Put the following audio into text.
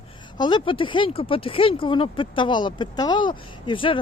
Але потихеньку, потихеньку воно підтавало, підтавало і вже.